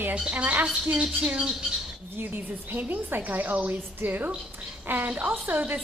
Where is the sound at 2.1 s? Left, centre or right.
Right.